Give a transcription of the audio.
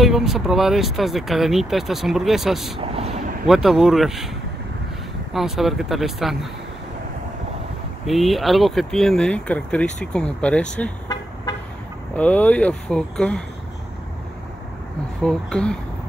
Hoy vamos a probar estas de cadenita, estas hamburguesas Whataburger. Vamos a ver qué tal están. Y algo que tiene característico, me parece. Ay, afoca. Afoca.